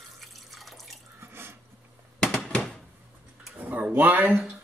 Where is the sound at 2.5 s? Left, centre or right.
Centre.